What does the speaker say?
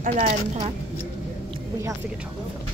And then we have to get chocolate milk.